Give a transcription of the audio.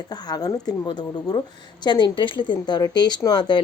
ಹಾಗನೂ ತಿನ್ಬೋದು. ಹುಡುಗರು ಚಂದ ಇಂಟ್ರೆಸ್ಟ್ಲಿ ತಿಂತಾವ್ರಿ, ಟೇಸ್ಟ್ನೂ ಆತವೆ.